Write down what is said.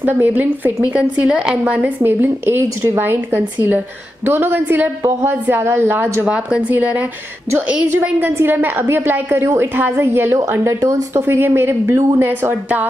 The Maybelline Fit Me concealer and one is Maybelline Age Rewind concealer. दोनों concealer बहुत ज़्यादा लाजवाब concealer हैं। जो as rewind concealer मैं अभी अप्लाई कर रही हूँ, it has a yellow undertones, तो फिर ये मेरे ब्लूनेस और डार्क